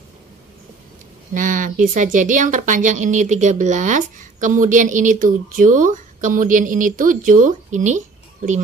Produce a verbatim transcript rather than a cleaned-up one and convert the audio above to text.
Nah, bisa jadi yang terpanjang ini tiga belas, kemudian ini tujuh, kemudian ini tujuh, ini lima.